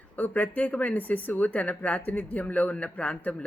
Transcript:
ఒక ప్రత్యేకమైన శిశువు తన ప్రాతినిధ్యంలో ఉన్న ప్రాంతంలో.